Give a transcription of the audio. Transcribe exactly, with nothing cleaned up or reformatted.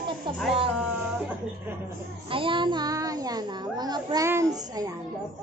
Sa vlog. Ayan ha, ayan ha. Mga friends, ayan.